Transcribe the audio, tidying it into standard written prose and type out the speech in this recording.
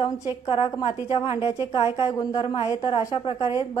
जाऊन चेक करा मातीच्या भांड्याचे काय काय गुणधर्म आहे. तर अशा प्रकारे.